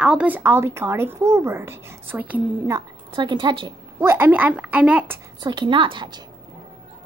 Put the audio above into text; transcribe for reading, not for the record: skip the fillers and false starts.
I'll be guarding forward so I can touch it. Wait, I mean I meant so I cannot touch it.